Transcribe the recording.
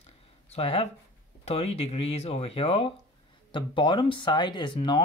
So I have 30 degrees over here. The bottom side is not